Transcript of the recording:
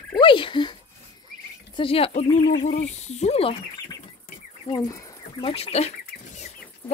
Ой! Це ж я одну ногу роззула. Вон, бачите?